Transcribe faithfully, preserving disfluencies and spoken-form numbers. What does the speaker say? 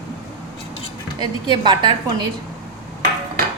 এদিকে বাটার পনির।